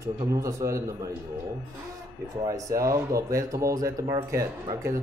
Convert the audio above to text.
저 형용사 써야 된단 말이죠. Before I sell the vegetables at the market. 마켓에서.